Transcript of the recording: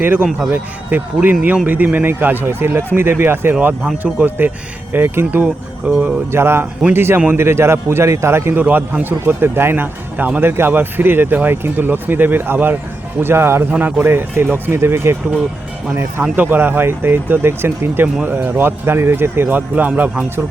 এরকমভাবে সেই পুরীর নিয়ম বিধি মেনেই কাজ হয়। সেই লক্ষ্মী দেবী আসে রথ ভাঙচুর করতে, কিন্তু যারা গুন্ডিচা মন্দিরে যারা পূজারী তারা কিন্তু রথ ভাঙচুর করতে দেয় না। তা আমাদেরকে আবার ফিরে যেতে হয়। কিন্তু লক্ষ্মী দেবীর আবার পূজা আরাধনা করে সেই লক্ষ্মী দেবীকে একটু মানে শান্ত করা হয়। তো এই তো দেখছেন তিনটে রথ দাঁড়িয়ে রয়েছে, সেই রথগুলো আমরা ভাঙচুর।